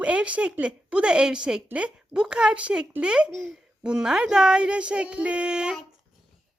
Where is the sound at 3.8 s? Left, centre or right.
Centre.